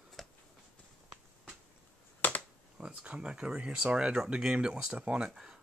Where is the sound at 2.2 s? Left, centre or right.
Left.